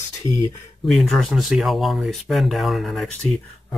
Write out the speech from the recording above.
It'll be interesting to see how long they spend down in NXT.